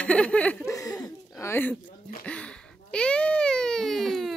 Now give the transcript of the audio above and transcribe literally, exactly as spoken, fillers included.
Ay.